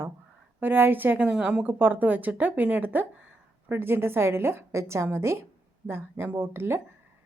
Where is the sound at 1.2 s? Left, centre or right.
Centre.